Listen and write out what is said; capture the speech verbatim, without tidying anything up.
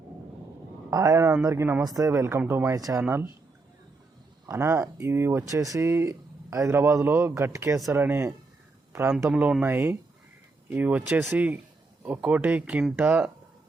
ఆయన అందరికీ నమస్తే, welcome to my channel. అన్న, ఇవి వచ్చేసి హైదరాబాద్లో ఘట్కేసర్ అనే ప్రాంతంలో ఉన్నాయి. ఇవి వచ్చేసి ఒక్కోటి కింటా.